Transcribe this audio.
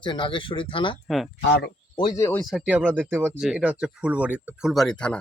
হচ্ছে নাগেশ্বরী থানা। হ্যাঁ। আর ওই যে ওই সাইডটি আমরা দেখতে পাচ্ছি, এটা হচ্ছে ফুলবাড়ি থানা।